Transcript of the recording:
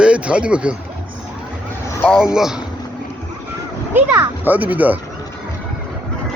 Evet, hadi bakalım. Allah. Bir daha. Hadi bir daha.